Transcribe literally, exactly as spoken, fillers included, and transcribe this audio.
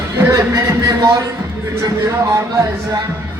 Evet, Melih Birboy, üçüncü Arda Esen.